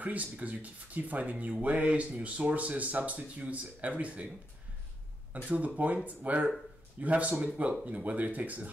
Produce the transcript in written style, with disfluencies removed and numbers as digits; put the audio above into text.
Increase because you keep finding new ways, new sources, substitutes, everything, until the point where you have so many, well, you know, whether it takes a